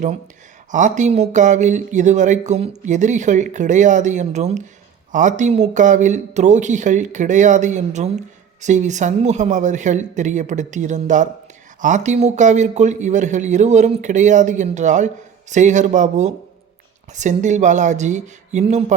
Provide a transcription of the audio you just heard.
அதிமுகவில் இதுவரைக்கும் எதிரிகள் கிடையாது என்றும் அதிமுகவில் துரோகிகள் கிடையாது என்றும் சி.வி. சண்முகம் அவர்கள் தெரியப்படுத்தியிருந்தார். அதிமுகவிற்குள் இவர்கள் இருவரும் கிடையாது என்றால் சேகர்பாபு, செந்தில் பாலாஜி இன்னும்.